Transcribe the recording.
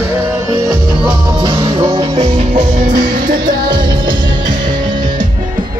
Want hier op Pinkpop vliegt de tijd.